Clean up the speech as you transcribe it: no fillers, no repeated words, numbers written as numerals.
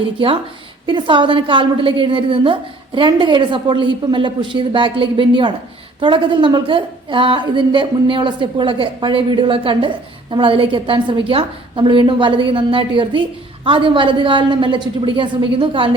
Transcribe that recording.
ഇരിക്കുക. പിന്നെ സാവധാനം കാൽമുട്ടിലേക്ക് എഴുന്നേറ്റ് നിന്ന് രണ്ട് കൈയുടെ സപ്പോർട്ടിൽ ഹിപ്പ് മെല്ലെ പുഷ് ചെയ്ത് ബാക്കിലേക്ക് ബെൻഡ് ചെയ്യുവാണ്. തുടക്കത്തിൽ നമ്മൾക്ക് ഇതിന്റെ മുന്നേയുള്ള സ്റ്റെപ്പുകളൊക്കെ പഴയ വീഡിയോകളൊക്കെ കണ്ട് നമ്മൾ അതിലേക്ക് എത്താൻ ശ്രമിക്കുക. നമ്മൾ വീണ്ടും വലത് കൈ നന്നായിട്ട് ഉയർത്തി ആദ്യം വലത് കാലിനെ മെല്ലെ ചുറ്റി പിടിക്കാൻ ശ്രമിക്കുന്നു. കാലിന്റെ